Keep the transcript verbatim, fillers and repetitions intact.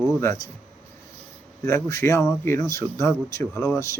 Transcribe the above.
বোধ আছে। দেখো, সে আমাকে এরকম শ্রদ্ধা করছে, ভালোবাসছে।